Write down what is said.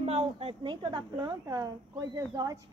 Nem toda planta, coisa exótica.